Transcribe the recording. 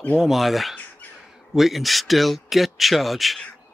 Warm either. We can still get charge.